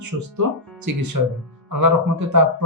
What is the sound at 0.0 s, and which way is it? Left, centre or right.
Speech, right.